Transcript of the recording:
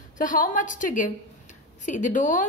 So how much to give? See, the dose